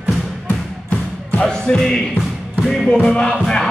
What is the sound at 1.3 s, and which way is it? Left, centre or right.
Music, left.